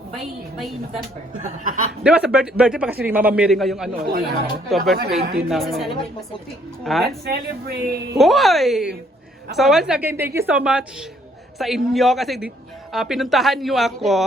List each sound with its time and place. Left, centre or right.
1.3 s speech: right
2.0 s a man's voice: centre
3.9 s speech: right
5.4 s a man's voice: centre
7.3 s speech: right
8.2 s a man's voice: centre